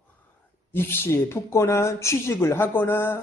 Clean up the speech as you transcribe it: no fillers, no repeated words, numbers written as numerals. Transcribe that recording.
입시에 붙거나 취직을 하거나.